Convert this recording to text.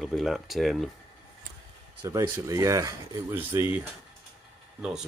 It'll be lapped in. So basically, yeah, it was the not